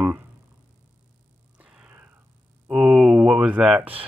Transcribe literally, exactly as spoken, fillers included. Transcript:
Oh, what was that?